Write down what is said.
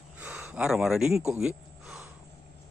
Ara mara dingko' gi.